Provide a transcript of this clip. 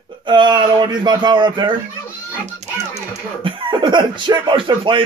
I don't want to use my power up there. The chipmunks are playing.